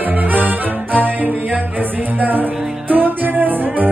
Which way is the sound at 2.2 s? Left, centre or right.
Right.